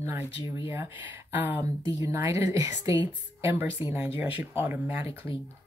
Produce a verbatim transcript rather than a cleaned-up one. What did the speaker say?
Nigeria, um, the United States Embassy in Nigeria should automatically